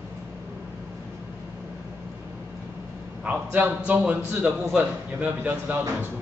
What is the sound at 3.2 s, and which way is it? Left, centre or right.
A man's voice, centre.